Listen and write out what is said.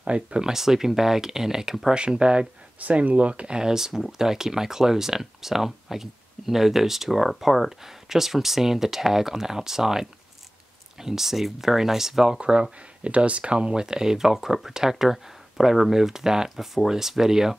I put my sleeping bag in a compression bag, same look as that I keep my clothes in. So I can know those two are apart just from seeing the tag on the outside. You can see very nice Velcro. It does come with a Velcro protector, but I removed that before this video.